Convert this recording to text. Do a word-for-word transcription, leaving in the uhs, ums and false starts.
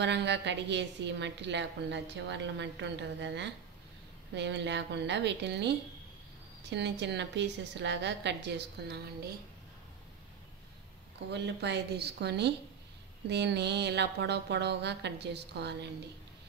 శుభ్రంగా కడిగేసి మట్టి లేకుండా, చివర్లో మట్టి ఉంటుంది కదా, ఏమి లేకుండా వీటిల్ని చిన్న చిన్న పీసెస్ లాగా కట్ చేసుకుందామండి. ఒక ఉల్లిపాయ తీసుకొని దీన్ని ఇలా పొడవు పొడవుగా కట్ చేసుకోవాలండి.